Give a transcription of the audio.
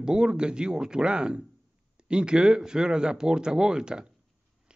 Borg di Ortolan, in che fora da Porta Volta.